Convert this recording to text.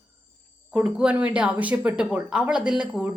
കൊടുക്കുവാൻ വേണ്ടി ആവശ്യപ്പെട്ടപ്പോൾ അവൾ അതിൽ നിന്ന്.